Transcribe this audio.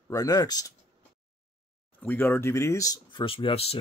Right next, we got our DVDs. First, we have